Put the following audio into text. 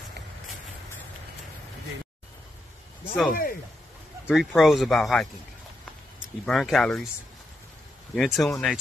So, 3 pros about hiking. You burn calories, you're in tune with nature.